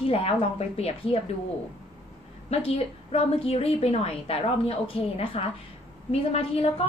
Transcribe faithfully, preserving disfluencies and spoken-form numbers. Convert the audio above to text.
ที่แล้วลองไปเปรียบเทียบดู เมื่อกี้รอบเมื่อกี้รีบไปหน่อย แต่รอบนี้โอเคนะคะ มีสมาธิแล้วก็